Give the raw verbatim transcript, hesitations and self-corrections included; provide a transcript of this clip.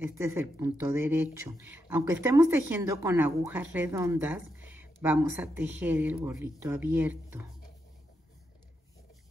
Este es el punto derecho. Aunque estemos tejiendo con agujas redondas, vamos a tejer el gorrito abierto.